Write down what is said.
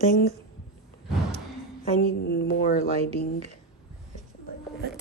Thing. I need more lighting. What?